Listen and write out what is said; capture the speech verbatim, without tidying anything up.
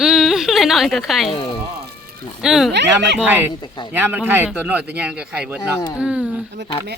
อืมน้อยๆก็ไข่ เออ เออ ยามมันไข่ มีแต่ไข่ ยามมันไข่ตัวน้อยตัวใหญ่มันก็ไข่เบิดเนาะ อืม แม่